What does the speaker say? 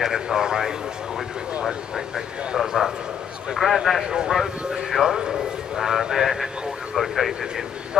NSRA, for which we would like to say thank you so much. The Grand National Roadster Show, their headquarters located in